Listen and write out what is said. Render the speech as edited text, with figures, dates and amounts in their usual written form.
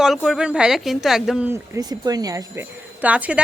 Call করবেন, ভাইরা কিন্তু একদম রিসিভ করে নিয়ে আসবে। তো আজকে।